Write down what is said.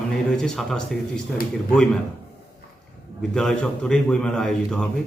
সামনেই রয়েছে 27 থেকে 30 তারিখের বইমেলা। বিদ্যালয় চত্বরেই বইমেলা আয়োজিত হবে।